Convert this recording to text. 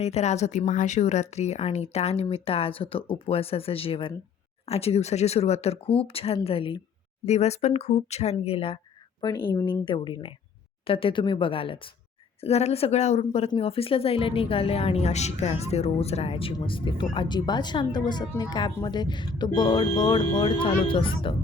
तर आज होती महाशिवरात्री आणि त्यानिमित्त आज होतं उपवासाचं जेवण. आजच्या दिवसाची सुरुवात तर खूप छान झाली. दिवस पण खूप छान गेला, पण इव्हनिंग तेवढी नाही. तर ते तुम्ही बघालच. घरातलं सगळं आवरून परत मी ऑफिसला जायला निघाले आणि अशी काय असते रोज रायाची मस्ती. तो अजिबात शांत बसत नाही कॅबमध्ये, तो बड बड बड चालूच असतं.